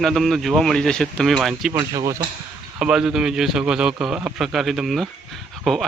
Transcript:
તમને જોવા મળી જશે, તમે વાંચી પણ શકો છો. આ બાજુ તમે જોઈ શકો છો કે આ પ્રકારે તમને આખો.